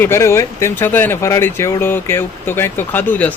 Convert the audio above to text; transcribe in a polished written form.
કર્યો હોય, તેમ છતાં એને ફરાળી ચેવડો કે એવું તો કંઈક તો ખાધું જ હશે.